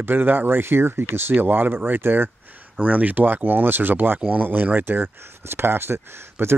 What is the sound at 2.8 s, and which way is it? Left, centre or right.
Speech, right.